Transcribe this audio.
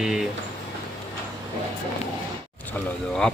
ચાલો, જો.